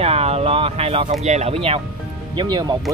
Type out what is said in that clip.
Loa hai loa không dây lại với nhau, giống như một bữa.